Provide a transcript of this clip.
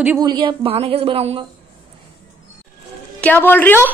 खुद ही भूल गया, बहाना कैसे बनाऊंगा। क्या बोल रही हो?